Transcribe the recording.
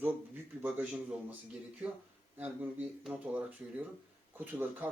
Zor, büyük bir bagajınız olması gerekiyor. Yani bunu bir not olarak söylüyorum. Kutuları,